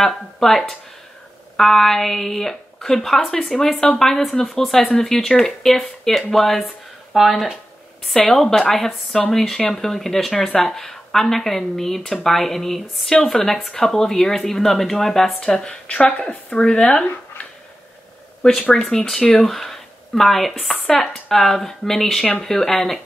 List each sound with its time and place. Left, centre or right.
0.0 s speech: centre
13.1 s speech: centre
13.5 s speech: centre
15.6 s a woman's voice: left
16.4 s speech: centre
18.4 s speech: centre